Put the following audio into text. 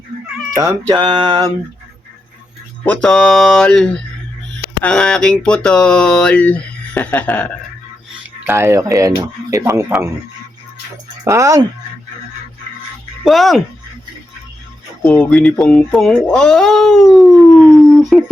Cham cham. Putol. Ang aking putol. Tayo kay ano, kay Pangpang. Pang! Pang! Pogi ni Pangpang. Oh!